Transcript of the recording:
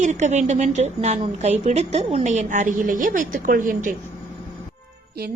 இருக்க வேண்டுமென்று நான் உன் கைப்பிடித்து உன்னை என் அருகிலேயே வைத்துக் கொள்கின்றேன்.